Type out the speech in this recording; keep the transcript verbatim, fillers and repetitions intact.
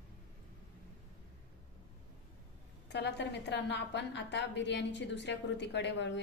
चला तर मित्रांनो, आपण आता बिर्याणीची दुसऱ्या कृतीकडे वळूया.